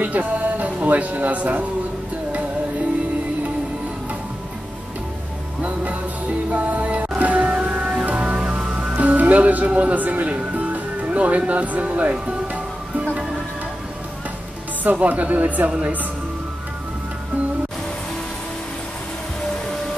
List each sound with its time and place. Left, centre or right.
0.0 s speech: right
6.5 s music: right
8.4 s music: right
8.9 s music: right
9.7 s speech: right
14.8 s speech: right